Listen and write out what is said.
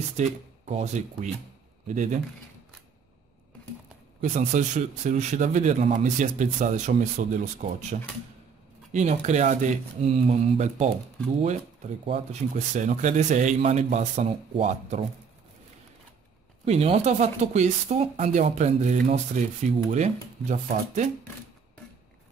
Queste cose qui, vedete? Questa non so se riuscite a vederla, ma mi si è spezzata e ci ho messo dello scotch. Io ne ho create un bel po', 2, 3, 4, 5, 6, ne ho create 6, ma ne bastano 4. Quindi una volta fatto questo andiamo a prendere le nostre figure già fatte.